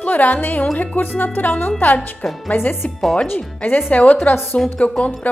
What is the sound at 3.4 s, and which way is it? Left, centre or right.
Speech, left.